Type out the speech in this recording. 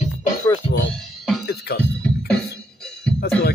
Well, first of all, it's custom because that's what I